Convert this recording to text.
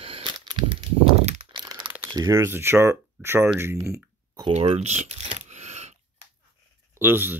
So here's the charging cords. This is the